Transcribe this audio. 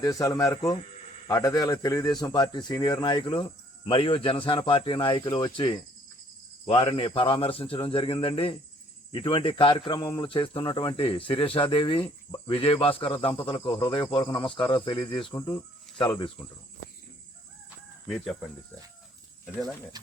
ఆదేశాల మేరకు Addateegala Telugu Desam party senior నాయకులు మరియు జనసేన పార్టీ నాయకులు వచ్చి వారిని పరామర్శించడం జరిగిందండి. ఇటువంటి కార్యక్రమములు చేస్తున్నటువంటి శిరీషాదేవి, విజయభాస్కర్ దంపతులకు హృదయపూర్వక నమస్కారాలు తెలియజేసుకుంటూ సెలవు తీసుకుంటున్నాం. మీరు చెప్పండి సార్. అదేలాగే.